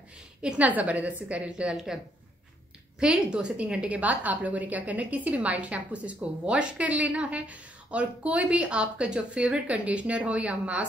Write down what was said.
इतना ज़बरदस्त इसका रिजल्ट है। फिर 2 से 3 घंटे के बाद आप लोगों ने क्या करना है, किसी भी माइल्ड शैम्पू से इसको वॉश कर लेना है और कोई भी आपका जो फेवरेट कंडीशनर हो या मास्क।